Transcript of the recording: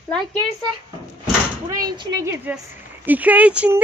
Like gelirse buranın içine gireceğiz. 2 ay içinde.